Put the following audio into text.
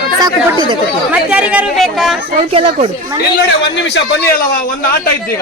ಸಾಕು, ಕೊಟ್ಟಿದೆ ಕೊಟ್ಟು. ಮತ್ತೆ ಯಾರಿಗಾರು ಬೇಕಾ? ಅವಕ್ಕೆಲ್ಲ ಕೊಡು. ಇಲ್ಲ ನೋಡಿ, ಒಂದ್ ನಿಮಿಷ ಬನ್ನಿ ಅಲ್ಲವ, ಒಂದ್ ಆಟ ಇದ್ದೀಗ.